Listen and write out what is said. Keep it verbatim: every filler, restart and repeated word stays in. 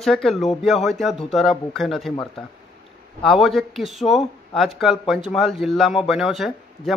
છે કે લોભિયા હોય ત્યાં ધુતારા ભૂખે નથી મરતા. આવો જ એક કિસ્સો આજકાલ પંચમહાલ જિલ્લામાં બન્યો છે, જેમાં.